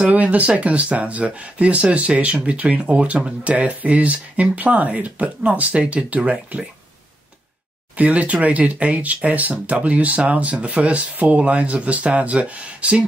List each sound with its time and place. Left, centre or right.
0.1 s speech: right
7.9 s speech: right